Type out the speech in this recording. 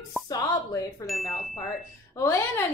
Saw blade for their mouth part, land on